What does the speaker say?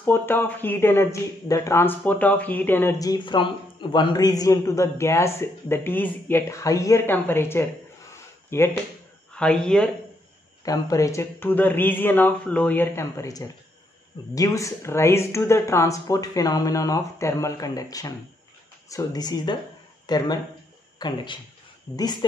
Transport of heat energy, the transport of heat energy from one region to the gas that is at higher temperature to the region of lower temperature gives rise to the transport phenomenon of thermal conduction. So this is the thermal conduction. This